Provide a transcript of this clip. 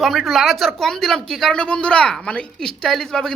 তো আমরা একটু লাড়াচাড় কম দিলাম কি কারণে বন্ধুরা, মানে স্টাইলিশ ভাবে।